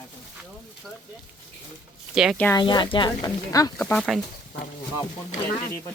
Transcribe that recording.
แจกยา ยา ยา อ้าว กระเป๋าไผ ขอบคุณผู้ใหญ่ใจดี